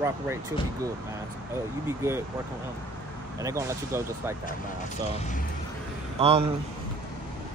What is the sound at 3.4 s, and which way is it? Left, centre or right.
Speech, centre.